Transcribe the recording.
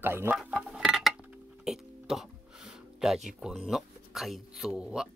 回の、ラジコンの改造は。